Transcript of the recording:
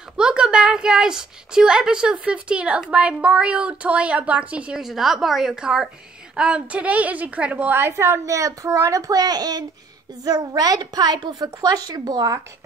Welcome back, guys, to episode 15 of my Mario toy unboxing series, not Mario Kart. Today is incredible. I found the Piranha Plant in the red pipe with a question block.